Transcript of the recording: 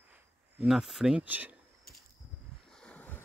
E na frente.